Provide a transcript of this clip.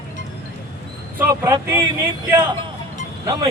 So ಪ್ರತಿನಿತ್ಯ ನಮ್ಮ.